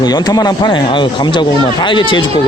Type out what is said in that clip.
연탄만 안 파네. 아유, 감자 고구마 다 이게 제주 거고.